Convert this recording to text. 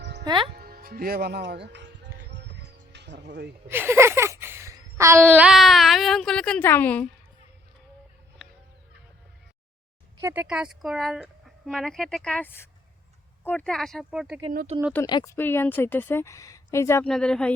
হ্যাঁ, ভিডিও বানাও আগে, তারপরে। আল্লাহ, আমি এখন করলে কোন যামু? খেতে কাজ করার মানে খেতে কাজ করতে আসার পর থেকে নতুন নতুন এক্সপিরিয়েন্স হইতেছে। এই যে আপনাদের ভাই।